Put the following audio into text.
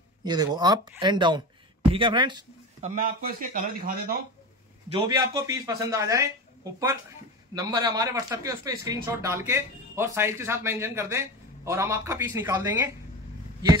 ये देखो up and down, ठीक है फ्रेंड्स। अब मैं आपको इसके कलर दिखा देता हूँ। जो भी आपको पीस पसंद आ जाए, ऊपर नंबर है हमारे व्हाट्सएप के, उस पर स्क्रीनशॉट डाल के और साइज के साथ मेंशन कर दें और हम आपका पीस निकाल देंगे। ये।